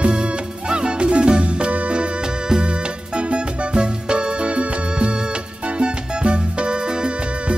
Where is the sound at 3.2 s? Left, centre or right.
Right.